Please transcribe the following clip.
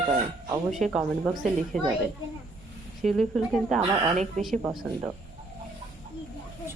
করেন অবশ্যই কমেন্ট বক্সে লিখে যাবেন। শিউলি ফুল কিন্তু আমার অনেক বেশি পছন্দ।